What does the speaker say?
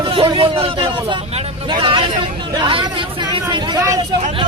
कोण बोलणार आहे त्याला बोला.